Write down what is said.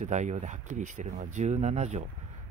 代用ではっきりしているのが17条。